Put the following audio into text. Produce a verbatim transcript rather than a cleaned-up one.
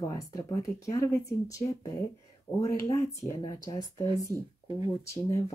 Voastră. Poate chiar veți începe o relație în această zi cu cineva.